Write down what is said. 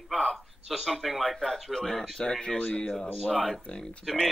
Involved. So something like that's really It's not. It's actually extraneous and to the a welding side. thing. It's To me,